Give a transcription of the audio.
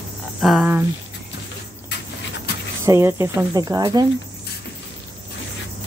Sayote from the garden.